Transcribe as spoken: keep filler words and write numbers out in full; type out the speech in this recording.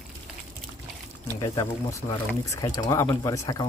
Hingke tabuk mosola rok mix khai tongo, aboni pore saka.